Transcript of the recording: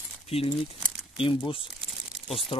Pilnik, imbus, ostro.